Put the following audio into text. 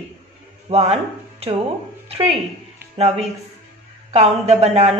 1, 2, 3. Now we'll count the banana.